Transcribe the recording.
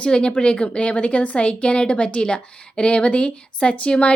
കഴിഞ്ഞപ്പോഴേക്കും രേവതിക്ക് അത് സഹിക്കാനായിട്ട് പറ്റിയില്ല. രേവതി സച്ചിയുമായി.